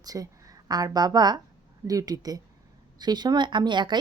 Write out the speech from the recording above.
আর বাবা ডিউটিতে। সেই সময় আমি একাই।